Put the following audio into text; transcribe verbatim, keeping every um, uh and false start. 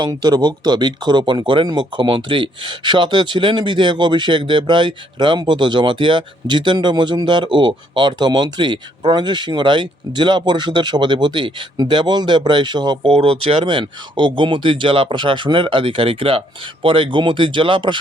অন্তর্ভুক্ত বৃক্ষরোপণ করেন মুখ্যমন্ত্রী। সাথে ছিলেন বিধায়ক অভিষেক দেবরায়, রামপদ জমাতিয়া, জিতেন্দ্র মজুমদার ও অর্থমন্ত্রী প্রণজিৎ সিংহ রায়, জেলা পরিষদের সভাধিপতি দেবল দেবরায় সহ পৌর চেয়ারম্যান ও গোমতী জেলা প্রশাসনের আধিকারিকরা। পরে গোমতী জেলা প্রশাসন।